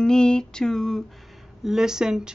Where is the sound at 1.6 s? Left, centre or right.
Centre.